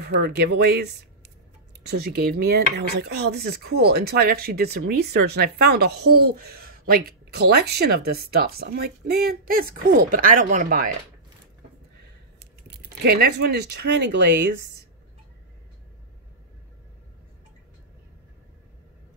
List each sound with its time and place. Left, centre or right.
0.0 s speech: right
1.8 s speech: right
12.6 s speech: right